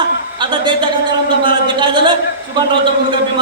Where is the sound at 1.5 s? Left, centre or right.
Centre.